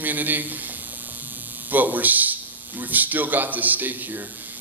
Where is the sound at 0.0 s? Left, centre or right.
Right.